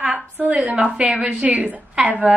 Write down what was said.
Absolutely my favourite shoes ever.